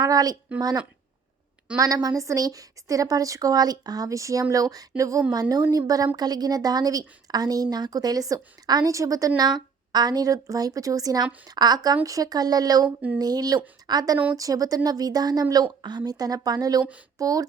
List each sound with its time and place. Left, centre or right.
0.0 s a woman's voice: right
1.8 s a woman's voice: right
5.3 s a woman's voice: right
9.4 s a woman's voice: right